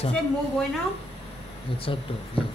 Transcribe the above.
Ese es muy bueno. Exacto.